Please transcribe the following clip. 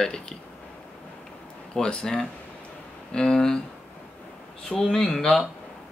デッキ。こうですね。正面が